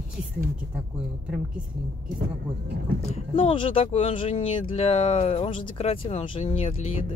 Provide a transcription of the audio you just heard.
Кисленький такой, вот прям кисленький, кисло-горький какой-то. Ну, он же такой, он же не для... Он же декоративный, он же не для еды.